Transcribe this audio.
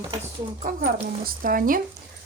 Сумка в гарному стані.